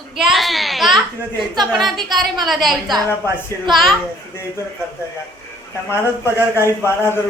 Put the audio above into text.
Gas का? तिला द्यायचं तुमचा पण ना. अधिकार आहे मला द्यायचा. महिन्याला 500 का? रुपये असं द्यायचो ना खर्चायला. काय माझाच पगार काही 12,000.